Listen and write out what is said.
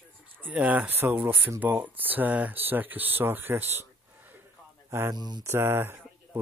Yeah, Phil Ruffin bought Circus Circus, and we'll